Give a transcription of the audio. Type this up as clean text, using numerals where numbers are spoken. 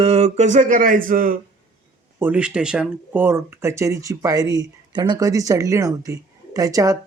कसं करायचं? Police station, court, कचेरीची पायरी त्यानं कधी चढली नव्हती. त्याच्या हात.